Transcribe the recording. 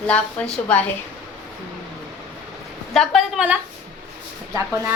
लाभ पण शुभ आहे. दाखवा ना तुम्हाला, दाखव ना.